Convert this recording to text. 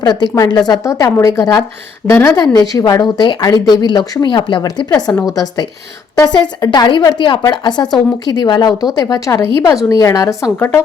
प्रतीक मानलं जातं. त्यामुळे घरात धनधान्याची वाढ होते आणि देवी लक्ष्मी आपल्यावरती प्रसन्न होत असते. तसेच डाळीवरती आपण असा चौमुखी दिवा लावतो तेव्हा चारही बाजूने येणारं संकट.